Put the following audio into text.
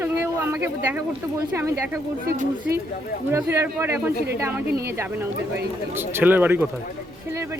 সঙ্গে ও আমাকে দেখা করতে বলছে, আমি দেখা করছি, ঘুরছি, ঘোরাফেরার পর এখন ছেলেটা আমাকে নিয়ে যাবে না ওদের বাড়িতে। ছেলের বাড়ি কোথায়? ছেলের বাড়ি।